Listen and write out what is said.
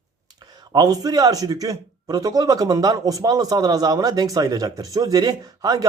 Avusturya Arşidükü protokol bakımından Osmanlı sadrazamına denk sayılacaktır. Sözleri hangi